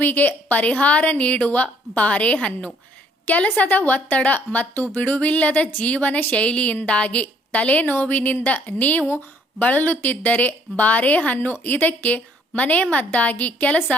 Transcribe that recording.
ಪರಿಹಾರ ನೀಡುವ ಬಾರೆಹಣ್ಣು. ಕೆಲಸದ ಒತ್ತಡ ಮತ್ತು ಬಿಡುವಿಲ್ಲದ ಜೀವನ ಶೈಲಿಯಿಂದಾಗಿ ತಲೆನೋವಿನಿಂದ ನೀವು ಬಳಲುತ್ತಿದ್ದರೆ ಬಾರೆಹಣ್ಣು ಇದಕ್ಕೆ ಮನೆಮದ್ದಾಗಿ ಕೆಲಸ.